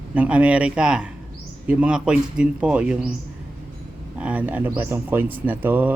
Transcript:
Ng Amerika. Yung mga coins din po, yung ano ba tong coins na to?